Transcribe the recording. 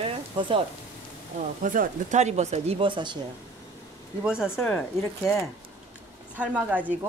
버섯, 느타리 버섯, 이 버섯이에요. 이 버섯을 이렇게 삶아가지고.